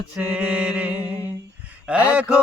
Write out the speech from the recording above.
ছেড়ে এখন।